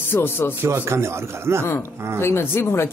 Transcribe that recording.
そうそうそう。強迫観念はあるからな。うん。今随分ほら。